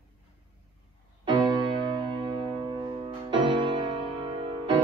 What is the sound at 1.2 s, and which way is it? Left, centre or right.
Music, centre.